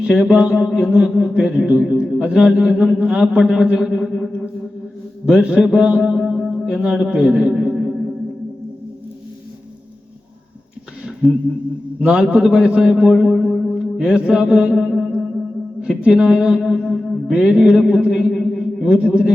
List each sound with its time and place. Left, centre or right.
0.0 s a man's voice: centre
5.2 s a man's voice: centre
6.2 s music: centre
6.7 s a man's voice: centre
7.2 s a sound: centre
11.0 s a sound: centre
11.9 s a man's voice: right
14.8 s music: centre
15.8 s a man's voice: centre
16.6 s a man's voice: centre
18.9 s a man's voice: right